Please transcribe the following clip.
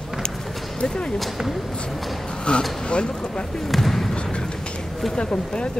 ¿Ya te bañaste también? O loco rápido. Fuiste a comprarte.